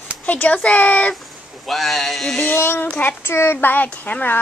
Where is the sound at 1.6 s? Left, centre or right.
Centre.